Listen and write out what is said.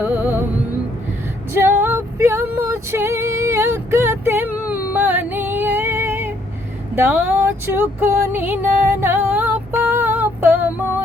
జాప్యము చేయక తెమ్మనియే దాచుకొనిన నా పాపము.